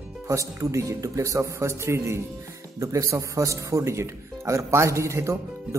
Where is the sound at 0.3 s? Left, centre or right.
Right.